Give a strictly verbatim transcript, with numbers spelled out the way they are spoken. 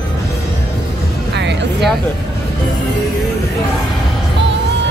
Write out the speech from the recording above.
All right, let's do it.